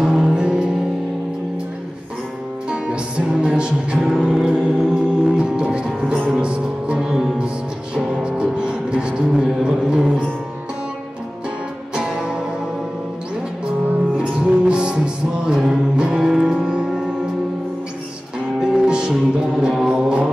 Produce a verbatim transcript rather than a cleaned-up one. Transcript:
Я не чакаю, той, хто прагне спакою, спачатку рыхтуе вайну. Тлустым слоем быць, іншым давялося.